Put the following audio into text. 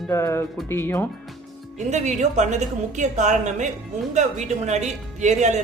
இந்த குட்டியும். இந்த வீடியோ பண்ணதுக்கு முக்கிய காரணமே உங்கள் வீட்டு முன்னாடி ஏரியாவில்.